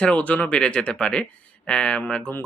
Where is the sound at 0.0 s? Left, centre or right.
Left.